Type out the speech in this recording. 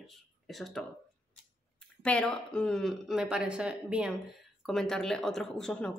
Eso es todo. Pero me parece bien comentarle otros usos no.